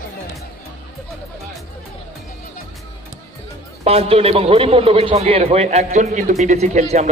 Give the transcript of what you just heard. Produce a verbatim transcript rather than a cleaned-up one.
পাঁচজন এবং হরিপুর নবীন সংঘের হয়ে একজন কিন্তু বিদেশি খেলছে। আমরা।